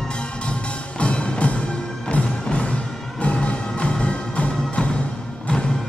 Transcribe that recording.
(no speech)